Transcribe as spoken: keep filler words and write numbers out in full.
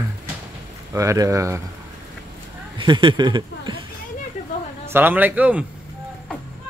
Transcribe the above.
Waduh. Assalamualaikum.